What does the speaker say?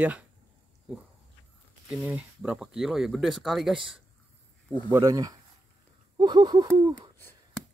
Ya. Ini nih berapa kilo ya, gede sekali guys. Badannya.